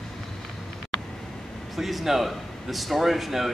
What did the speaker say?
Please note, the storage node